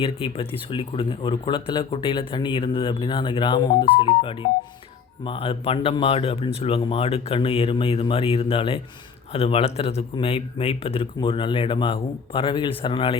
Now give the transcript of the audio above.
இயற்கை பற்றி சொல்லிக் கொடுங்க. ஒரு குளத்தில் குட்டையில் தண்ணி இருந்தது அப்படின்னா அந்த கிராமம் வந்து செழிப்பு அடையும். அது பண்டம் மாடு அப்படின்னு சொல்லுவாங்க. மாடு, கன்று, எருமை இது மாதிரி இருந்தாலே அது வளர்த்துறதுக்கும் மேய்ப்பதற்கும் ஒரு நல்ல இடமாகவும், பறவைகள் சரணாலயம்.